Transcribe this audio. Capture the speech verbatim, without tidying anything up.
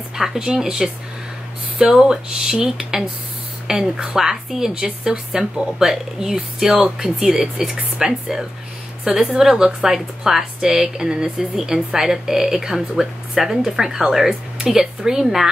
This packaging is just so chic and and classy and just so simple, but you still can see that it's, it's expensive. So this is what it looks like. It's plastic, and then this is the inside of it. It comes with seven different colors. You get three matte.